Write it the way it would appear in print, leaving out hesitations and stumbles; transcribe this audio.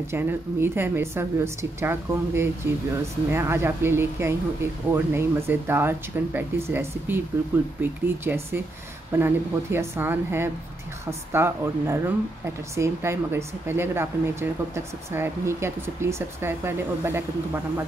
Channel. उम्मीद है मेरे सब व्यूअर्स ठीक ठाक होंगे। जी व्यूअर्स, मैं आज आपके लिए लेके आई हूँ एक और नई मज़ेदार chicken patties recipe. बिल्कुल बेकरी जैसे बनाने बहुत ही आसान है, बहुत ही खस्ता और नरम eight the same time. अगर इससे पहले अगर आपने मेरे चैनल को अब तक सब्सक्राइब नहीं किया तो उसे प्लीज़ सब्सक्राइब कर लें और बेल आइकन दबाना मत।